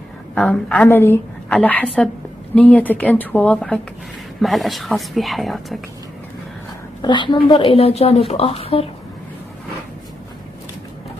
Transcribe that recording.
عملي، على حسب نيتك أنت ووضعك مع الأشخاص في حياتك. راح ننظر إلى جانب آخر.